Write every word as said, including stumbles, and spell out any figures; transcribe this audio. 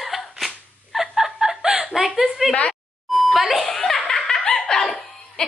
Like this video. Bye. Bali! Bali!